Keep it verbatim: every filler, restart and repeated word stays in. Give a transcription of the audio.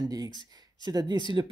De x. C'est-à-dire c'est le.